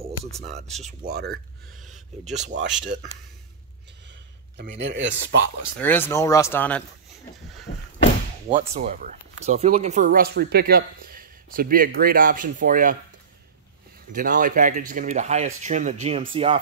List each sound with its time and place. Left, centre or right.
0.2 s speech: right
1.8 s a sound: centre
2.5 s speech: right
4.6 s speech: right
5.8 s speech: centre
7.7 s vehicle: left
8.5 s speech: right
10.0 s speech: right
14.1 s speech: right